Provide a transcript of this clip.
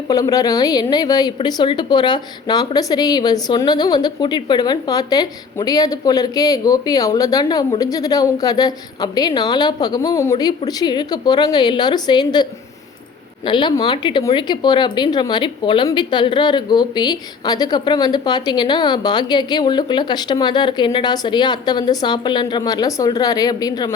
புலம்புறாரு. என்ன இவ இப்படி சொல்லிட்டு போறா, நான் கூட சரி இவன் சொன்னதும் வந்து கூட்டிகிட்டு போயிடுவான்னு பார்த்தேன், முடியாது போல இருக்கே கோபி, அவ்வளோதான்டா முடிஞ்சதுடா உன் கதை, அப்படியே நாலா பக்கமும் உன் முடியை பிடிச்சி இழுக்க போகிறாங்க எல்லாரும் சேர்ந்து, நல்லா மாட்டிட்டு முழிக்க போகிற அப்படின்ற மாதிரி புலம்பி தள்ளுறாரு கோபி. அதுக்கப்புறம் வந்து பார்த்தீங்கன்னா பாக்யாக்கே உள்ளுக்குள்ளே கஷ்டமாக தான் இருக்குது, என்னடா சரியா அத்தை வந்து சாப்பிட்லன்ற மாதிரிலாம் சொல்கிறாரே அப்படின்ற.